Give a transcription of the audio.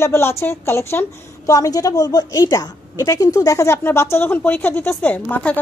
Available আছে collection. তো আমি যেটা বলবো, এটা কিন্তু দেখা যায় আপনার বাচ্চা যখন পরীক্ষা দিতেছে মাথার।